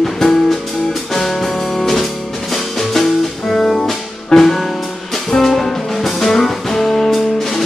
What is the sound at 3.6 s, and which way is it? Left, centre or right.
Music, centre.